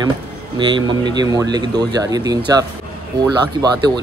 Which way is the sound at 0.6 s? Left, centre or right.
Centre.